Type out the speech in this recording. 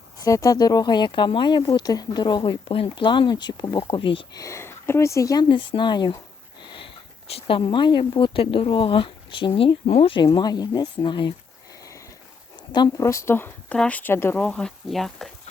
Це та дорога, яка має бути дорогою по генплану чи по боковій. Друзі, я не знаю, чи там має бути дорога, чи ні. Може, й має, не знаю. Там просто краща дорога, як.